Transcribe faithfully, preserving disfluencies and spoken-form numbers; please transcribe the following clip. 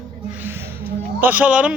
Paşalarım.